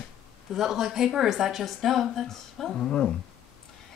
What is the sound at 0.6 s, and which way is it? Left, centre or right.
A woman's voice, centre.